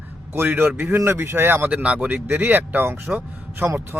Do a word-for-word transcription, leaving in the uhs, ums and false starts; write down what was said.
Corridor বিভিন্ন বিষয়ে আমাদের নাগরিকদেরই একটা অংশ সমর্থন।